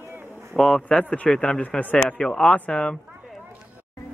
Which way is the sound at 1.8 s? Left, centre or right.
Left.